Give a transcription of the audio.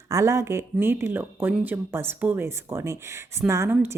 అలాగే నీటిలో కొంచెం పసుపు వేసుకొని స్నానం.